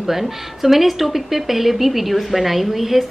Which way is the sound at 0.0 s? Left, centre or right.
Centre.